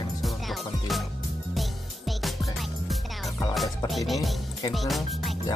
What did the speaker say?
Cancel untuk continue. Oke. Nah, kalau ada seperti ini, cancel.